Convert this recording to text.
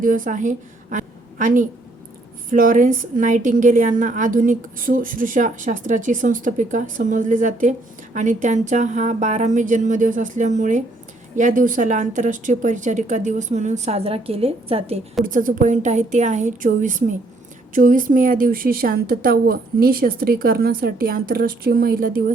दिवस आहे आणि फ्लॉरेन्स नायटिंगेल यांना आधुनिक शुश्रूषा शास्त्राची संस्थापिका समजले जाते आणि त्यांचा हा 12 मे जन्मदिवस असल्यामुळे या दिवसाला आंतरराष्ट्रीय परिचारिका दिवस म्हणून साजरा केले जाते. पुढचा जो पॉईंट आहे ते आहे 24 मे. 24 मे या दिवशी शांतता व निशस्त्रीकरणासाठी आंतरराष्ट्रीय महिला दिवस.